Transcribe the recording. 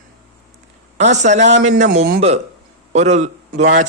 ആ സലാമിന് മുമ്പ് ഒരു ദുആ.